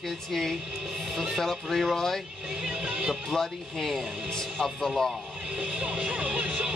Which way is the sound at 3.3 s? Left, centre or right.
Centre.